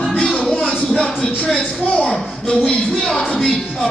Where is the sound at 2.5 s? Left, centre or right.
Left.